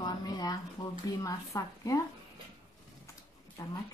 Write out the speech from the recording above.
Suami yang hobi masak ya. Kita makan.